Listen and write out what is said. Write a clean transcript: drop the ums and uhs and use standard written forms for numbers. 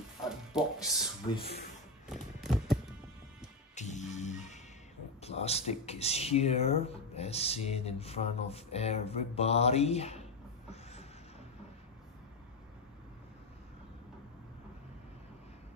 Unbox with the plastic is here, as seen in front of everybody.